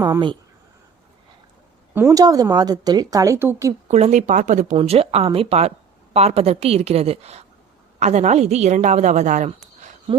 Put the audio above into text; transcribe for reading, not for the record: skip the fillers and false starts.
ஆமை. மூன்றாவது மாதத்தில் தலை தூக்கி குழந்தை பார்ப்பது போன்று ஆமை பார்ப்பதற்கு இருக்கிறது. அதனால் இது இரண்டாவது அவதாரம்.